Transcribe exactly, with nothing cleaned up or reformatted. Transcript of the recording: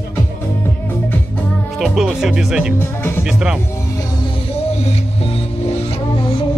Чтоб было все без этих, без травм.